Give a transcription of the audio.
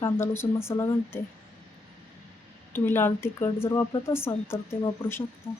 कांदा लसूण मसाला घालते. तुम्ही लाल तिखट जर वापरत असाल तर ते वापरू शकता.